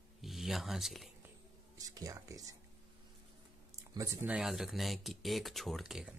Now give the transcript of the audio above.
यहाँ से लेंगे, इसके आगे से। बस इतना याद रखना है कि एक छोड़ के करना।